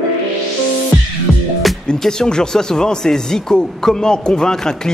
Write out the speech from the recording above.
Une question que je reçois souvent, c'est Zico, comment convaincre un client?